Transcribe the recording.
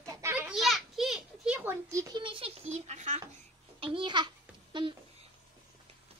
เมื่อกี้ที่คนกรีดที่ไม่ใช่กรีดนะคะ ไอ้นี่ค่ะ มัน